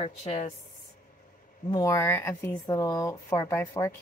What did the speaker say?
Purchase more of these little 4x4